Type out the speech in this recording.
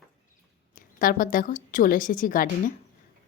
তারপর দেখো চলে এসেছি গার্ডেনে।